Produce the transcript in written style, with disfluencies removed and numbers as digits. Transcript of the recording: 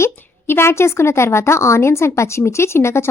ఇవి యాడ్ చేసుకున్న తర్వాత ఆనియన్స్ అండ్ పచ్చిమిర్చి చిన్నగా